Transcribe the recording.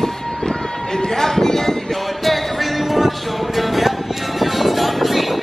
If you're happy and you know it, and you really want to show it. If you're happy and you know it, stomp your feet.